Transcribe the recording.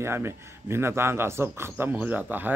में मेहनतां का सब ख़त्म हो जाता है।